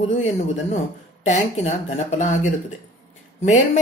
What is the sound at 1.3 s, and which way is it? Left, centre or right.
Speech, left.